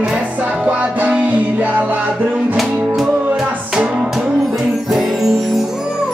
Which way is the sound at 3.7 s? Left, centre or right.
Centre.